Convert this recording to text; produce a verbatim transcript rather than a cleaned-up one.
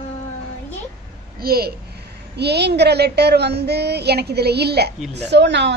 ஏ. ஏ ஏங்கிற லெட்டர் வந்து எனக்கு இதுல இல்ல. இல்ல. சோ நான்.